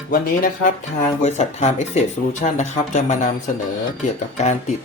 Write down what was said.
วันนี้นะครับทางบริษัท Time Access Solution นะครับจะมานำเสนอเกี่ยวกับการติด